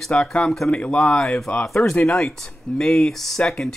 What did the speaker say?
Com coming at you live Thursday night, May 2nd,